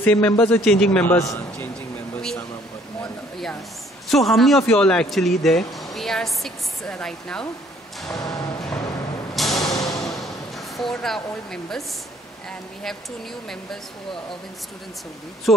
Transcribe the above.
Same members or changing members? Changing members, some have got married. Yes. So how many of you all are actually there? We are 6 right now. 4 are old members, and we have 2 new members who are Irwin students only. So